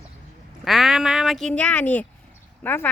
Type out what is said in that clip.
มา มา มากินหญ้านี่ มา